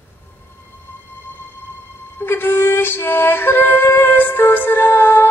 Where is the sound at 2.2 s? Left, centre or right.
Left.